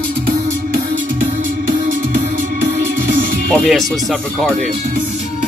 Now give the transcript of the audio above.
OBS will start recording it.